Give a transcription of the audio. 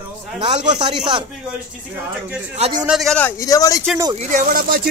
నాలుగోసారి సార్. అది ఉన్నది కదా, ఇది ఎవడు ఇచ్చిండు? ఇది ఎవడబ్బా?